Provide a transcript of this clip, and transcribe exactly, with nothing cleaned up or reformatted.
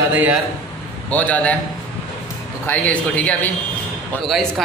ज़्यादा यार, बहुत ज़्यादा है, तो खाएंगे इसको, ठीक है अभी। तो गाइस।